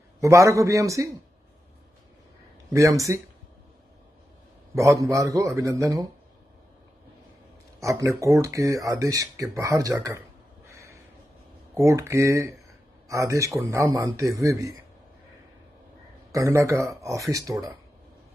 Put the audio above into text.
मुबारक हो BMC, BMC बहुत मुबारक हो, अभिनंदन हो। आपने कोर्ट के आदेश के बाहर जाकर कोर्ट के आदेश को ना मानते हुए भी कंगना का ऑफिस तोड़ा।